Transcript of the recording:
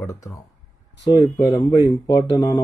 படுத்துகிறோம். ஸோ இப்போ ரொம்ப இம்பார்ட்டண்டான.